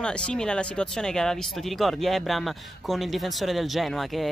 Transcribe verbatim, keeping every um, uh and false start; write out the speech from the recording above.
Simile alla situazione che aveva visto, ti ricordi, Ebram con il difensore del Genoa che